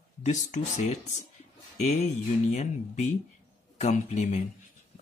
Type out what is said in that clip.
These two sets A union B complement.